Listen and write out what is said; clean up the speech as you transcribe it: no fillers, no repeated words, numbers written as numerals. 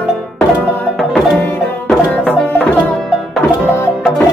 Hot potato, pass it on. Hot potato.